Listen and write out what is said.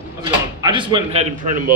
How's it going? I just went ahead and printed them